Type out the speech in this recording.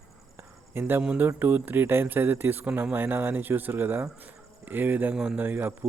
ఇంతకుముందు 2-3 టైమ్స్ అయితే తీసుకున్నాము, అయినా కానీ చూస్తారు కదా ఏ విధంగా ఉందో ఇక.